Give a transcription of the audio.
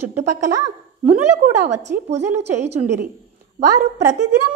చుట్టుపక్కల మునులు కూడా వచ్చి పూజలు చేయుచుండిరి. వారు ప్రతిదినము.